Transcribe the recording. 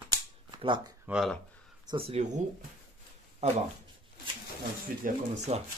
Clac, voilà. Ça, c'est les roues avant. Ensuite, il y a comme ça.